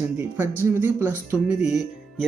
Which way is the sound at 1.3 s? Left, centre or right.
Centre.